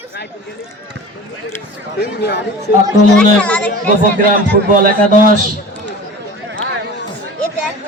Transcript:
আক্রমণে গোপগ্রাম ফুটবল একাদশ।